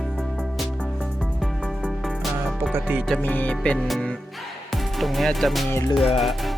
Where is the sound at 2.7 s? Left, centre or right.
Right.